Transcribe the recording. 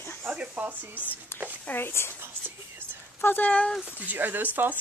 I'll get falsies. All right. Falsies. Falsies. Are those falsies?